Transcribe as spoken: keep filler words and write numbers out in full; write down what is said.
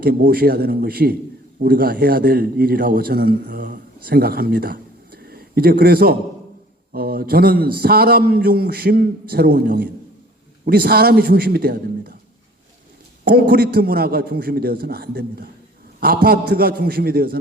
이렇게 모셔야 되는 것이 우리가 해야 될 일이라고 저는 어, 생각합니다. 이제 그래서 어, 저는 사람 중심 새로운 용인, 우리 사람이 중심이 돼야 됩니다. 콘크리트 문화가 중심이 되어서는 안 됩니다. 아파트가 중심이 되어서는.